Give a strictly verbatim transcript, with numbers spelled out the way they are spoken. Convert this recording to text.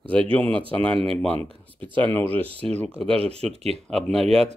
Зайдем в Национальный банк. Специально уже слежу, когда же все-таки обновят.